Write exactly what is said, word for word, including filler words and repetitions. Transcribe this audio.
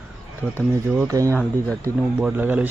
તો તમે જુઓ કે અહીંયા હલ્દી ઘાટીનું બોર્ડ લગાવેલું છે.